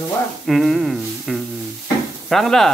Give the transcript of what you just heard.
Rang la.